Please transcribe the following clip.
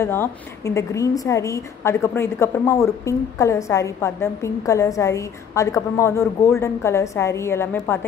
தான் இந்த green saree, அதுக்கப்புறம் இதுக்கப்புறமா ஒரு pink colour saree பார்த்தேன். Pink colour saree, அதுக்கப்புறமா வந்து ஒரு golden colour saree எல்லாமே பார்த்தேன்.